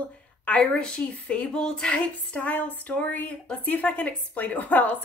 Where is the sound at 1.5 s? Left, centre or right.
Centre; by 2.7 s left.